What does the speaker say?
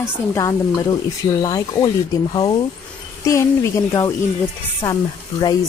Slice them down the middle if you like, or leave them whole. Then we're going to go in with some raisin.